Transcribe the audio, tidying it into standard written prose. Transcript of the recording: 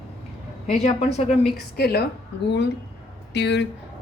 हे जे आपण सगळं मिक्स केलं, गूळ, तीळ.